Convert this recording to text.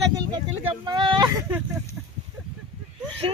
చిలక చిలకమ్మ.